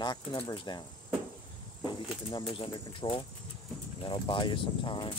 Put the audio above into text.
Knock the numbers down. Maybe get the numbers under control, and that'll buy you some time.